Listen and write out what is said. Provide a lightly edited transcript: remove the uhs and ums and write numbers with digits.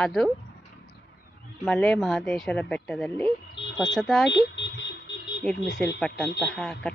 ಅದು ಮಲೆ ಮಹದೇಶ್ವರ ಬೆಟ್ಟದಲ್ಲಿ ಹೊಸದಾಗಿ ನಿರ್ಮಿಸಲ್ಪಟ್ಟಂತಹ.